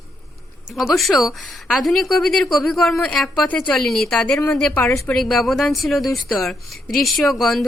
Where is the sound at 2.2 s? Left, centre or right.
Centre.